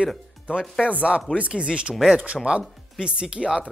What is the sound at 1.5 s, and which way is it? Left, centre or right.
Speech, right.